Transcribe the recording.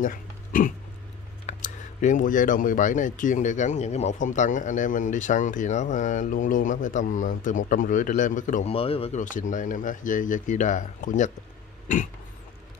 Nha. Riêng bộ dây đầu 17 này chuyên để gắn những cái mẫu phong tăng á, anh em mình đi săn thì nó luôn luôn nó phải tầm từ 150 trở lên với cái độ mới, với cái độ xịn này anh em ha. Dây Kida của Nhật.